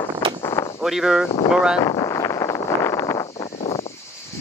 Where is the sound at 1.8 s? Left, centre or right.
Left.